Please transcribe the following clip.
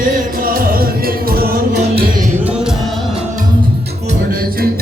వారి ఓర్వలేరురా. పొడిచి.